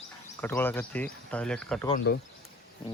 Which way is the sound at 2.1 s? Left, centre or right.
Left.